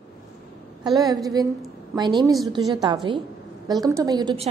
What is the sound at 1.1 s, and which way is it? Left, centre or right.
A woman's voice, centre.